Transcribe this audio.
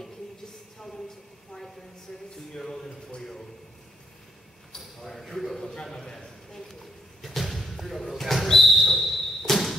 Can you just tell them to be quiet during the service? 2-year-old and a 4-year-old. All right, here we go. I'll try my best. Thank you. Here we go, girls. Gather. Go.